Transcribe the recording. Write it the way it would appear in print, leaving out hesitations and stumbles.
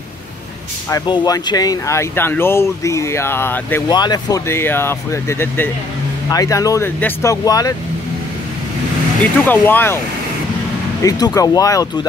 I bought Wanchain. I download the wallet for the I downloaded the desktop wallet. It took a while. It took a while to